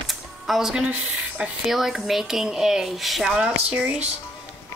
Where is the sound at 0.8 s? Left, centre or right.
Right.